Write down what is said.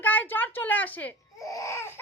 গায়ে জ্বর চলে আসে।